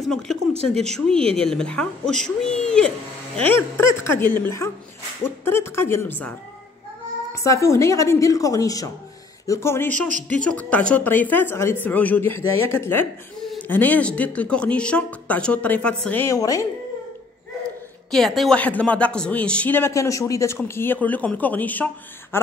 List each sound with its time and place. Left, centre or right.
0.7 s a woman's voice: centre
7.3 s a woman's voice: centre
9.9 s speech: right
10.4 s a woman's voice: centre
18.1 s a woman's voice: centre